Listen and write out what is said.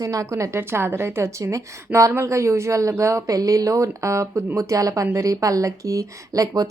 నాకు నెట్టెడ్ చాదర్ అయితే వచ్చింది. నార్మల్గా యూజువల్గా పెళ్ళిలో ముత్యాల పందిరి, పల్లకి లేకపోతే.